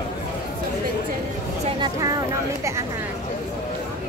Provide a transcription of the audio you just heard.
ເປັນໄຊນາທາວເນາະ ມີແຕ່ອາຫານ.